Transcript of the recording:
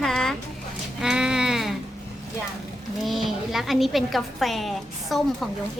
คะ นี่แล้วอันนี้เป็นกาแฟส้มของยง